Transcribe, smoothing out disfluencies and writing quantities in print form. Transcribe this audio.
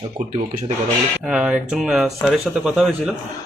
কর্তৃপক্ষের সাথে কথা বলেছে? একজন স্যারের সাথে কথা হয়েছিল।